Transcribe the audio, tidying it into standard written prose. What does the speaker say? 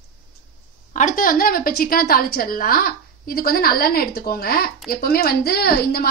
அடுத்தது வந்து நம்ம இப்போ சிக்கனை தாளிச்சிடலாம். இதுக்கு வந்து நல்லெண்ணெய் எடுத்துக்கோங்க. எப்பவுமே வந்து இந்த